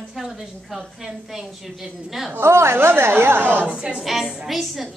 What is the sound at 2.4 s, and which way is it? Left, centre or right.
Speech, right.